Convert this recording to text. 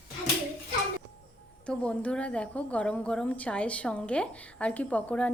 তো বন্ধুরা দেখো, গরম গরম চায়ের সঙ্গে আর কি পকোড়া।